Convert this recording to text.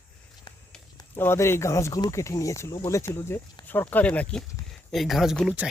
আমাদের এই ঘাসগুলো কেটে নিয়েছিল, বলেছিল যে সরকারে নাকি এই ঘাসগুলো চাই।